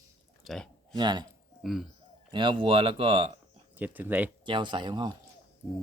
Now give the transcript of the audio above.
ใส่ เนื้อนี่ อืม เนื้อวัวแล้วก็ เจ็ดถึงไหน แจ่วใสของเฮา